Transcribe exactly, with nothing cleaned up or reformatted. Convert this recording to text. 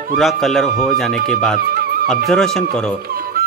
पूरा कलर हो जाने के बाद ऑब्जर्वेशन करो।